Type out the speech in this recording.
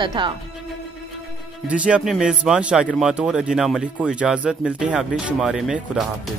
था। दीजिए अपने मेज़बान शाकिर मातो और अदीना मलिक को इजाज़त। मिलते हैं अगले शुमारे में। खुदा हाफिज़।